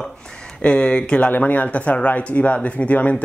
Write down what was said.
Que la Alemania del Tercer Reich iba definitivamente